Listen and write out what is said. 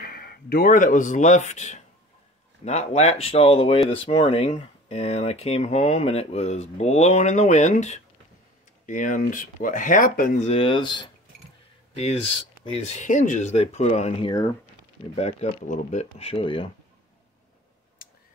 Door that was left not latched all the way this morning, and I came home and it was blowing in the wind. And what happens is these hinges they put on here, let me back up a little bit and show you.